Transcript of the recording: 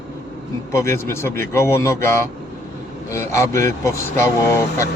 powiedzmy sobie, gołonoga, aby powstało.